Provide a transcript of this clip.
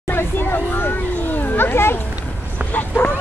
I see the lion. Okay.